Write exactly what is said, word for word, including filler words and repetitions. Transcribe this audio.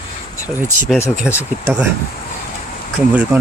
차라리 집에서 계속 있다가 그 물건.